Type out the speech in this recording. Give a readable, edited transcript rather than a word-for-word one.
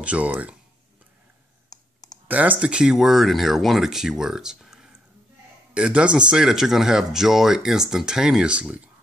Joy. That's the key word in here, one of the key words. It doesn't say that you're going to have joy instantaneously.